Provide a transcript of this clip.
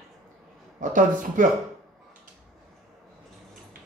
Attends, Death Trooper.